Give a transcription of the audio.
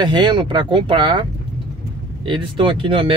Terreno para comprar. Eles estão aqui na